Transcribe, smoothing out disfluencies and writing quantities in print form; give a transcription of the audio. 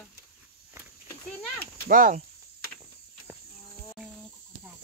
Chị xin nhá. Vâng.